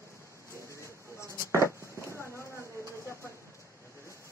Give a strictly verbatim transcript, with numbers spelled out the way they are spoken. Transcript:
చెప్పండి.